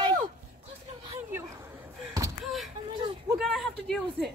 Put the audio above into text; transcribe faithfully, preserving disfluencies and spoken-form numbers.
Oh, close the door behind you. Oh my God, we're gonna have to deal with it.